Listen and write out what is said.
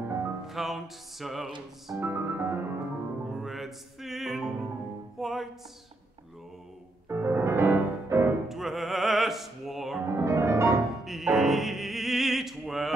Count cells, reds thin, whites low. Dress warm, eat well.